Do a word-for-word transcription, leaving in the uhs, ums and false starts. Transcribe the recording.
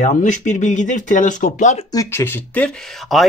Yanlış bir bilgidir. Teleskoplar üç çeşittir.